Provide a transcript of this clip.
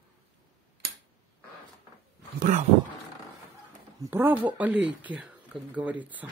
Браво! Браво, аллейки, как говорится.